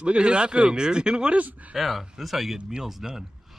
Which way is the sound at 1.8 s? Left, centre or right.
Centre.